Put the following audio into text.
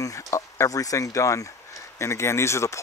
Everything done. And again, these are the